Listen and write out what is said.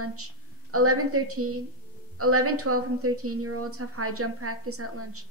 Lunch. 11, 12, and 13-year-olds have high jump practice at lunch.